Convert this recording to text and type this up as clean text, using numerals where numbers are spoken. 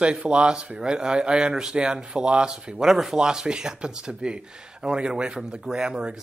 Say philosophy, right? I understand philosophy, whatever philosophy happens to be. I want to get away from the grammar.